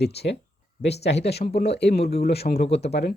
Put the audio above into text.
দিচ্ছে। বেশ চাহিদা সম্পন্ন এই মুরগিগুলো সংগ্রহ করতে পারেন।